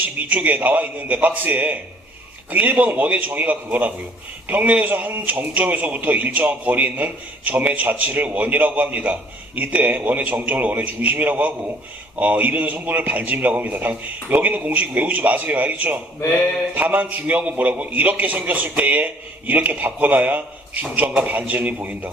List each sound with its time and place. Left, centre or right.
0.2 s a man's voice: right